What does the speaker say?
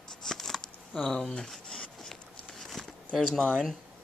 There's mine.